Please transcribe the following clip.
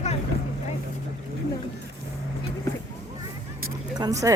Konser.